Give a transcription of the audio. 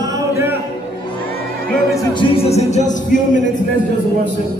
Louder. Glory to Jesus. In just few minutes, let's just worship.